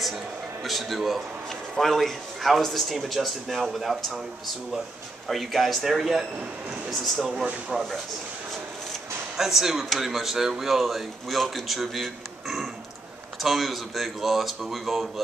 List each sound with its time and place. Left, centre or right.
0.7 s speech: centre
5.3 s speech: centre
9.4 s speech: centre